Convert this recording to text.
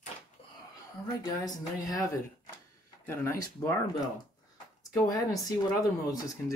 Alright guys, and there you have it. Got a nice barbell. Let's go ahead and see what other modes this can do.